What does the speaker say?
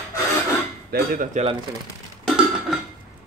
Dari situ jalan ke sini.